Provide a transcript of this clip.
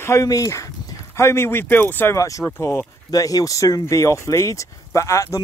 Homie, we've built so much rapport that he'll soon be off lead, but at the